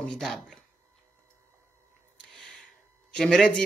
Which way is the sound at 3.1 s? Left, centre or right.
Centre.